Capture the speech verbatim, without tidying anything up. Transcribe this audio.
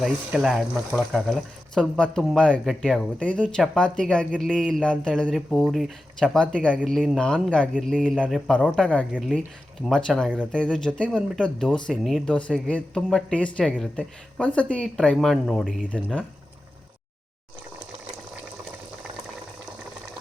ರೈಸ್ಗೆಲ್ಲ add ಮಾಡ್ಕೊಳಕ್ಕಾಗಲ್ಲ, ಸ್ವಲ್ಪ ತುಂಬ ಗಟ್ಟಿಯಾಗೋಗುತ್ತೆ. ಇದು ಚಪಾತಿಗಾಗಿರಲಿ, ಇಲ್ಲ ಅಂತ ಹೇಳಿದ್ರೆ ಪೂರಿ ಚಪಾತಿಗಾಗಿರಲಿ, ನಾನ್ಗಾಗಿರಲಿ, ಇಲ್ಲಾಂದರೆ ಪರೋಟಾಗಾಗಿರಲಿ ತುಂಬ ಚೆನ್ನಾಗಿರುತ್ತೆ. ಇದ್ರ ಜೊತೆಗೆ ಬಂದುಬಿಟ್ಟು ದೋಸೆ, ನೀರು ದೋಸೆಗೆ ತುಂಬ ಟೇಸ್ಟಿಯಾಗಿರುತ್ತೆ. ಒಂದು ಸತಿ ಟ್ರೈ ಮಾಡಿ ನೋಡಿ ಇದನ್ನು.